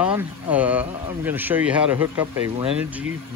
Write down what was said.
I'm going to show you how to hook up a Renogy